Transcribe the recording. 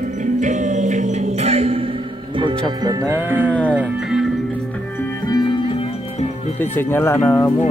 Nkauj tshaj plaws na. Lub teb chaws Nyab Laj no muab